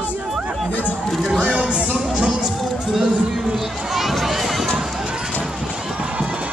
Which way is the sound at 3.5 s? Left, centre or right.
Centre.